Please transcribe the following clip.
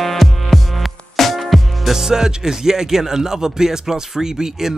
The Surge is yet again another PS Plus freebie in